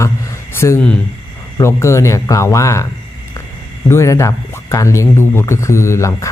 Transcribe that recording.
ซึ่ง โรเกอร์เนี่ยกล่าวว่า ด้วยระดับการเลี้ยงดูบุตรก็คือลำ